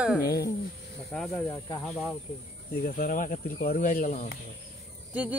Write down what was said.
बता दा जा कहाँ भाव के। एक सरवा के तिलकरू आइल रहल। दीदी।